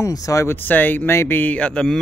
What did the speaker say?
So I would say maybe at the